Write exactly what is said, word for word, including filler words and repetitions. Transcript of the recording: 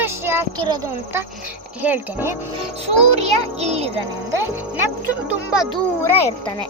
ಯಾಕಿರೋದು ಅಂತ ಹೇಳ್ತೇನೆ. ಸೂರ್ಯ ಇಲ್ಲಿದ್ದಾನೆ ಅಂದರೆ ನೆಪ್ಚೂನ್ ತುಂಬ ದೂರ ಇರ್ತಾನೆ.